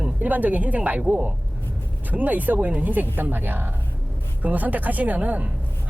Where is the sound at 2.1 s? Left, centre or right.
Right.